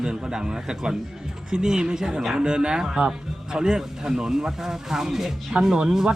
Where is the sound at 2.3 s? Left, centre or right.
Right.